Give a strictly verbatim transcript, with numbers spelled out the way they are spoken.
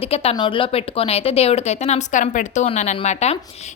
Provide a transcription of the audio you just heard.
అందుకే తన ఒడిలో పెట్టుకొని అయితే దేవుడికైతే నమస్కారం పెడుతూ ఉన్నాను అనమాట.